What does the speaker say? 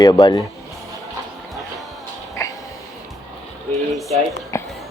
Kuya Bal. Recharge.